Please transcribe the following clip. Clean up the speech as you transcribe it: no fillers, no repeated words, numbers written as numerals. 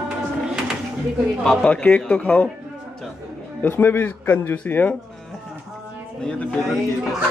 पापा केक तो खाओ, उसमें भी कंजूसी है। नहीं, ये तो फेवरेट केक है।